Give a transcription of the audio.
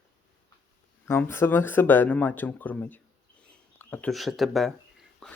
Нам самих себе нема чим кормить. А тут ще тебе.